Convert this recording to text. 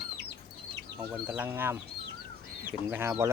ของเพิ่นกำลังงาม ขึ้นไปหาบอ